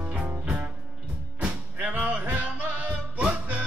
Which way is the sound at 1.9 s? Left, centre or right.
Right.